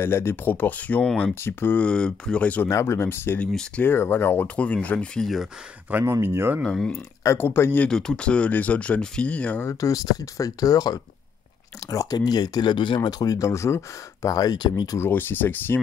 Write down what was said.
Elle a des proportions un petit peu plus raisonnables, même si elle est musclée. Voilà, on retrouve une jeune fille vraiment mignonne, accompagnée de toutes les autres jeunes filles, hein, de Street Fighter. Alors Cammy a été la deuxième introduite dans le jeu. Pareil, Cammy toujours aussi sexy.